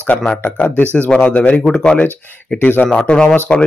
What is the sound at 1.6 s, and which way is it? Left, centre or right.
Speech, centre.